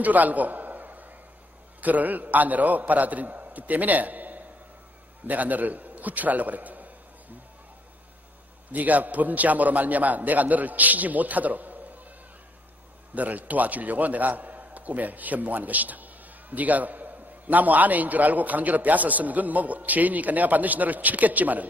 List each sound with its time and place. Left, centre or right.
0.0 s a sound: right
1.8 s a man's voice: right
8.7 s a man's voice: right
13.1 s a man's voice: right